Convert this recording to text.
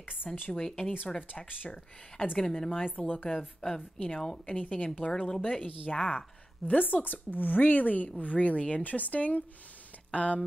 Accentuate any sort of texture. And it's going to minimize the look of you know, anything and blur it a little bit. Yeah, this looks really, really interesting.